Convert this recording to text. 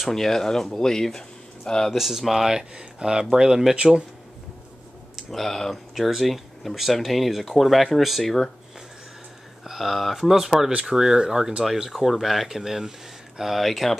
One yet, I don't believe. This is my Braylon Mitchell jersey, number 17. He was a quarterback and receiver. For most part of his career at Arkansas, he was a quarterback, and then he kind of